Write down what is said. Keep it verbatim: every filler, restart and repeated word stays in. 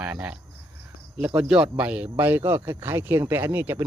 นะฮะ แล้วก็ยอดใบใบก็คล้ายๆเคียงแต่อันนี้จะเป็น